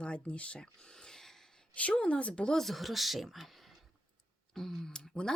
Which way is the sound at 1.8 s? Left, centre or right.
Left.